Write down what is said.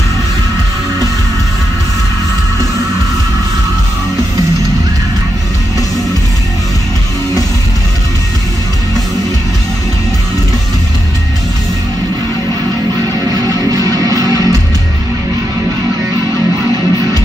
(no speech)